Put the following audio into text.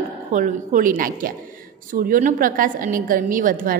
ખોલી નાખ્યા. સૂર્યનો પ્રકાશ અને ગરમી વધવા.